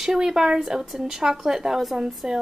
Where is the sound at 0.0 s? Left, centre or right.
Centre.